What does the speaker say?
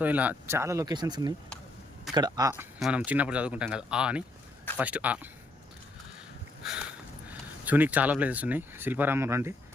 So ఇలా చాలా locations ఉన్నాయి ఇక్కడ. మనం చిన్నప్పుడు చదువుకుంటాం కదా ఆ అని, ఫస్ట్ ఆ చూనీకి చాలా ప్లేసెస్ ఉన్నాయి. శిల్పారామం రండి.